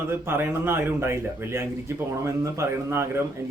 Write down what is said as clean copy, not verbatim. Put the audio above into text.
അത് പറയണമെന്ന് ആഗ്രഹം ഉണ്ടായില്ല. വെള്ളിയാങ്കിരിക്ക് പോകണമെന്ന് പറയണമെന്ന് ആഗ്രഹം എനിക്ക്.